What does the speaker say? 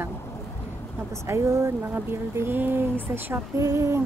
Tapos ayun, mga building sa shopping.